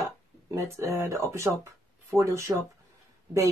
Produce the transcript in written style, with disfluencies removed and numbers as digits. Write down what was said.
Met de Op is Op Voordeelshop.